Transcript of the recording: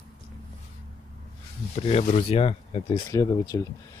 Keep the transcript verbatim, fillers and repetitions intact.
Привет, друзья, это исследователь.